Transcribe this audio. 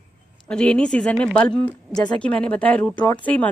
Rainy season में bulb, जैसा कि मैंने बताया, रूट रॉट से ही।